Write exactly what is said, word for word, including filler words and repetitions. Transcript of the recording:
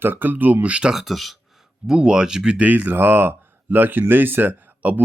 Müstakildir, o müştaktır. Bu vacibi değildir ha. Lakin leyse Ebu.